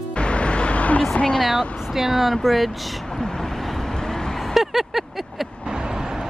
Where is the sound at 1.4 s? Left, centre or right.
Centre.